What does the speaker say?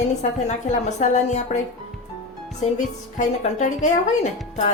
એની સાથે નાખેલા મસાલાની આપણે સેન્ડવિચ ખાઈને કંટાળી ગયા હોય ને, તો આ